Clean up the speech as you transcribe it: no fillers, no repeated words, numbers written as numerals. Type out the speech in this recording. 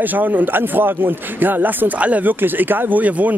Schauen und anfragen und ja, lasst uns alle wirklich, egal wo ihr wohnt.